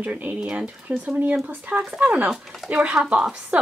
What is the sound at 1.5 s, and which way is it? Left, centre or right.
Speech, right.